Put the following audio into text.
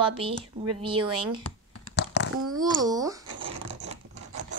I'll be reviewing Woo.